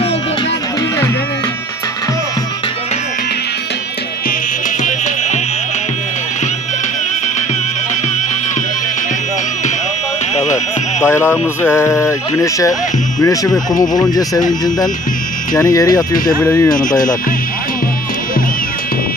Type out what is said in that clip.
Olduğundan bilmiyorum değil mi? Evet, daylağımız güneşi ve kumu bulunca sevincinden yani yeri yatıyor, debeleniyor yani daylak.